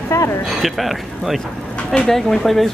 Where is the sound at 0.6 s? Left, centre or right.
Centre.